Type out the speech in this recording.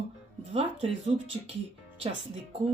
2-3 зубчики часнику.